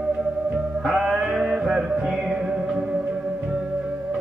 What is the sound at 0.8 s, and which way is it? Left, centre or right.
Music, centre.